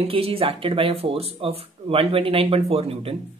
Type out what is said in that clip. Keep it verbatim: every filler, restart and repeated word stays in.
Kilograms is acted by a force of one twenty-nine point four Newton.